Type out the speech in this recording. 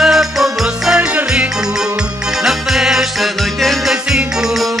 pobre ou seja rico, na festa de 85.